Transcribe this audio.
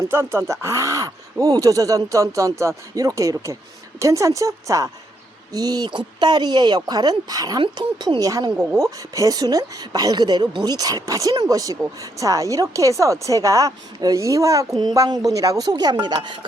짠짠짠. 아, 오, 저저짠짠짠짠. 이렇게 괜찮죠? 자, 이 굽다리의 역할은 바람 통풍이 하는 거고, 배수는 말 그대로 물이 잘 빠지는 것이고. 자, 이렇게 해서 제가 이화 공방분이라고 소개합니다.